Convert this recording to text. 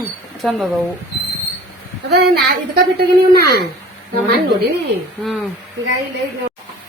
ಚಂದ ಅದಾವು. ಅದ ನಾ ಇದಕ್ಕ ಬಿಟ್ಟೋಗಿ ನೀವು ನಾ ಮನ್ ನೋಡಿನಿ. ಈಗ ಇಲ್ಲ.